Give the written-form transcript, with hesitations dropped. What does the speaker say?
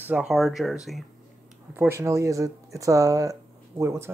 This is a hard jersey. Unfortunately, it's a, wait, what's that?